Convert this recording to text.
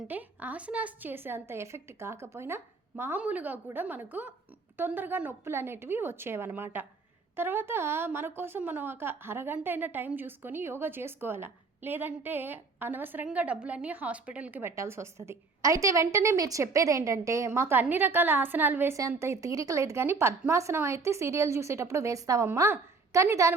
అంటే ఆసనాస్ చేసే అంత ఎఫెక్ట్ కాకపోయినా మామూలుగా కూడా మనకు తొందరగా నొప్పులు అనేటివి వచ్చేవన్నమాట. తర్వాత మన కోసం మనం ఒక అరగంట అయినా టైం చూసుకొని యోగా చేసుకోవాలి, లేదంటే అనవసరంగా డబ్బులన్నీ హాస్పిటల్కి పెట్టాల్సి వస్తుంది. అయితే వెంటనే మీరు చెప్పేది ఏంటంటే, మాకు అన్ని రకాల ఆసనాలు వేసేంత తీరిక లేదు, కానీ పద్మాసనం అయితే సీరియల్ చూసేటప్పుడు వేస్తామమ్మా, కానీ దాని